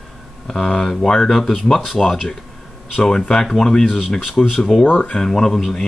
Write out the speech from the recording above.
Wired up as mux logic. So in fact, one of these is an exclusive OR and one of them is an